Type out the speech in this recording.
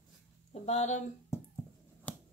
The bottom.